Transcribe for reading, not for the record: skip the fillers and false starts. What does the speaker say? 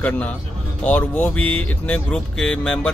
करना और वो भी इतने ग्रुप के मेंबर।